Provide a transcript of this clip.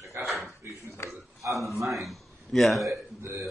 יא.